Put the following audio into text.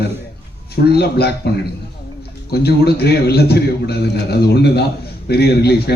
ஃபுல்லாக பிளாக் பண்ணிடுங்க, கொஞ்சம் கூட கிரே வெளில தெரியக்கூடாதுன்னாரு. அது ஒன்று தான் பெரிய ரிலீஃப்.